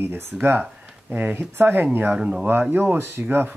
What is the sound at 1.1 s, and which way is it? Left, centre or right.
Speech, right.